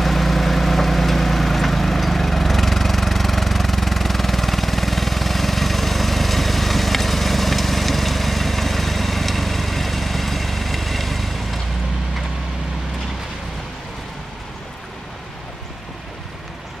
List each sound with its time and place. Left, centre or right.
0.0 s vehicle: centre